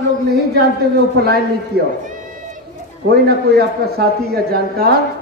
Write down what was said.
लोग नहीं जानते हुए वो पलायन नहीं किया हो, कोई ना कोई आपका साथी या जानकार।